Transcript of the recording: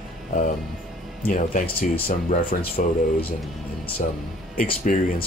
You know, thanks to some reference photos and some experience.